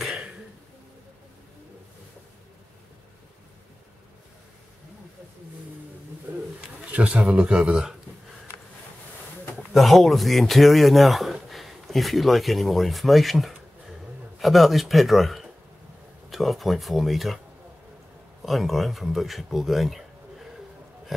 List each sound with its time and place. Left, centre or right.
0.1 s cough: centre
6.3 s pigeon: right
6.9 s speech: centre
9.8 s speech: centre
18.4 s speech: centre